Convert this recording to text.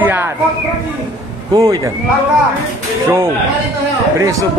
Cuida. Show. Preço.